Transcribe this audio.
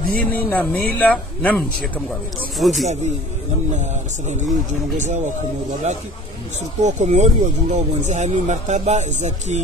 Dini na mila na mdji, eka Mngu apvendze. Fundi. Sabi, namna rasabani udjorongoza wa Komori wabaki, surtout wa Komori wadjunga wapvondze hani martaba za